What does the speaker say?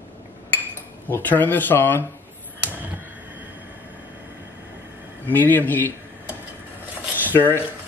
We'll turn this on, medium heat, stir it.